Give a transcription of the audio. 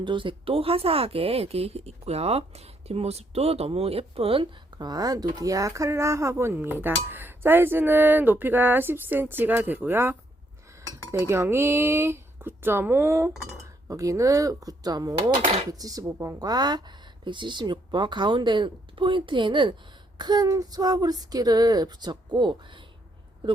연두색도 화사하게 이렇게 있고요. 뒷모습도 너무 예쁜 그러한 누디아 칼라 화분입니다. 사이즈는 높이가 10cm가 되고요. 내경이 9.5, 여기는 9.5, 175번과 176번 가운데 포인트에는 큰 스와브스키를 붙였고, 그리고